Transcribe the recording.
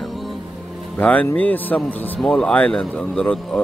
Behind me is some of the small islands on the